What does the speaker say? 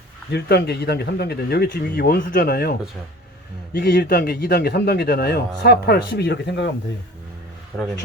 1단계, 2단계, 3단계. 여기 지금 이게 원수잖아요. 그렇죠. 이게 1단계, 2단계, 3단계잖아요. 4, 8, 12 이렇게 생각하면 돼요. 그러겠네요.